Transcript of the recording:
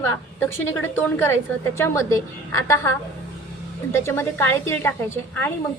दक्षिणेकडे तोंड करायचं, त्याच्यामध्ये आता त्याच्यामध्ये काळे तीळ टाकायचे आणि मग.